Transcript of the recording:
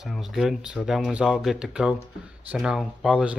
Sounds good. So that one's all good to go. So now Paulo's